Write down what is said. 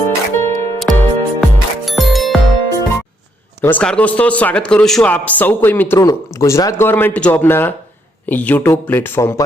નમસ્કાર દોસ્તો, સ્વાગત કરું છું આપ સૌ કોઈ મિત્રોનું ગુજરાત ગવર્મેન્ટ જોબના યુટ્યુબ પ્લેટફોર્મ પર.